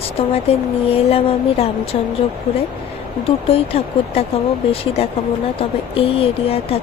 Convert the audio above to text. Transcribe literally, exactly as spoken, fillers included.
তোমাদের নিয়ে এলাম আমি রামচন্দ্রপুরে। দুটোই ঠাকুর দেখাবো, বেশি দেখাবো না, তবে এই এরিয়ায়।